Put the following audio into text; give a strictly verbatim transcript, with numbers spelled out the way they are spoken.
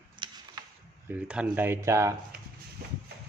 หรือท่านใดจะ